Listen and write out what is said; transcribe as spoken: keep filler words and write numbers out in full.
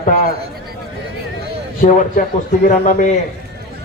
आता शेवटच्या कुस्तीगिरांना मी.